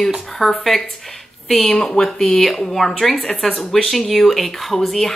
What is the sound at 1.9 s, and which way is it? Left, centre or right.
A woman's voice, centre.